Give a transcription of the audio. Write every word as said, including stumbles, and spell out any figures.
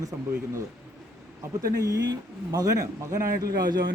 സംഭവിക്കുന്നത്. അപ്പോൾ തന്നെ ഈ മകന് മകനായിട്ടുള്ള രാജാവിന്.